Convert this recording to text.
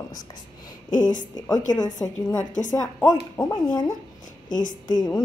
Conozcas. Hoy quiero desayunar, ya sea hoy o mañana, un